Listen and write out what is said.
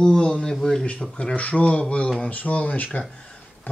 Волны были, чтобы хорошо было, вон солнышко.